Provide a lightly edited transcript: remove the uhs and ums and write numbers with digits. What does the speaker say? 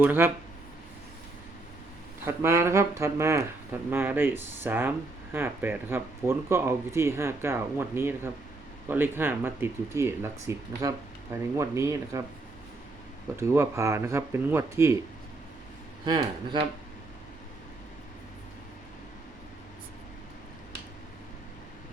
นะครับ ถัดมานะครับ ถัดมาได้ 358 นะครับ ผลก็ออกอยู่ที่ 59 งวดนี้นะครับ ก็เลข 5 มาติดอยู่ที่หลัก10นะครับ ภายในงวดนี้นะครับ ก็ถือว่าผ่านนะครับ เป็นงวดที่ 5 นะครับ